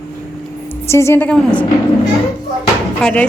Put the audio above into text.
Chilli চিকেনটা কেমন হয়েছে? Fried rice.